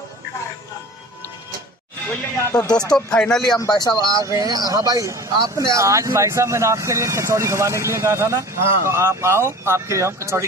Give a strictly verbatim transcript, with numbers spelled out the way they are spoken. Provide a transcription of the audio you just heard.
तो दोस्तों फाइनली हम भाई साहब आ गए हैं। हाँ भाई, आपने आज भाई साहब मैंने आपके लिए कचौड़ी खवाने के लिए कहा था ना, हाँ। तो आप आओ, आपके लिए हम कचौड़ी।